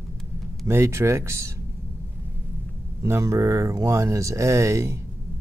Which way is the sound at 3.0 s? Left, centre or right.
Right.